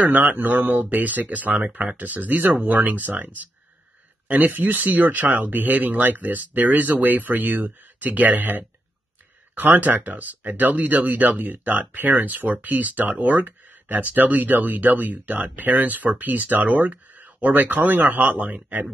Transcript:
Are not normal, basic Islamic practices. These are warning signs. And if you see your child behaving like this, there is a way for you to get ahead. Contact us at www.parentsforpeace.org. That's www.parentsforpeace.org, or by calling our hotline at